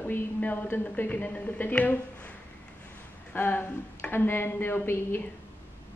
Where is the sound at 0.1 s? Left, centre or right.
Left.